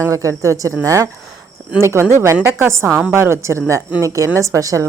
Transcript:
பசங்களுக்கு எடுத்து வச்சுருந்தேன். இன்றைக்கி வந்து வெண்டைக்காய் சாம்பார் வச்சுருந்தேன். இன்றைக்கி என்ன ஸ்பெஷல்?